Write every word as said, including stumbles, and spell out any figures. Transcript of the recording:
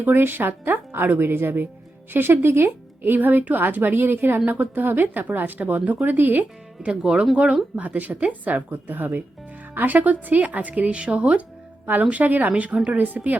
করে স্বাদটা আরও বেড়ে যাবে। শেষের দিকে এইভাবে একটু আঁচ বাড়িয়ে রেখে রান্না করতে হবে। তারপর আঁচটা বন্ধ করে দিয়ে এটা গরম গরম ভাতের সাথে সার্ভ করতে হবে। আশা করছি আজকের এই সহজ পালং শাকের আমিষ ঘন্ট রেসিপি।